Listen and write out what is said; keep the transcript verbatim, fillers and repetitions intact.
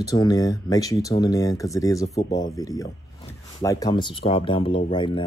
Tune in. Make sure you're tuning in because it is a football video. Like, comment, subscribe down below right now.